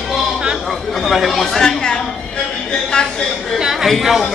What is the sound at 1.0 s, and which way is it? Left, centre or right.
Speech, centre.